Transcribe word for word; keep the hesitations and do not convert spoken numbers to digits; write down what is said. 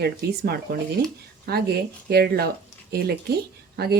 ಎರಡು ಪೀಸ್ ಮಾಡ್ಕೊಂಡಿದ್ದೀನಿ. ಹಾಗೆ ಎರಡು ಲವ ಏಲಕ್ಕಿ, ಹಾಗೆ.